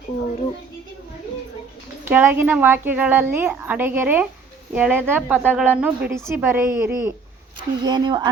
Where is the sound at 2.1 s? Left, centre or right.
Centre.